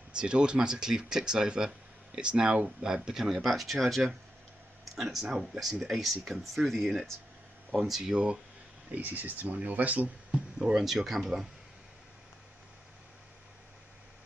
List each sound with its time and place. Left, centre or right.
0.1 s speech: centre
3.4 s speech: centre
8.9 s speech: right
10.3 s speech: centre